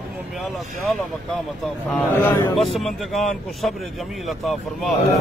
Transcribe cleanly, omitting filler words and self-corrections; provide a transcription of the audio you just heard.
में आला से आला मकाम अता फरमा, बसमंदगान को सब्र जमील अता फरमा।